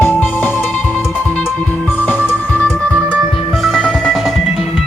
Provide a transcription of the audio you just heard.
(no speech)